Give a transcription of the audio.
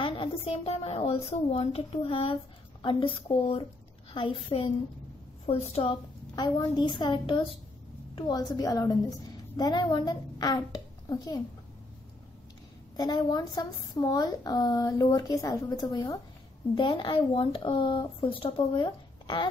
And at the same time, I also wanted to have underscore, hyphen, full stop. I want these characters to also be allowed in this. Then I want an at, okay. Then I want some small lowercase alphabets over here. Then I want a full stop over here, and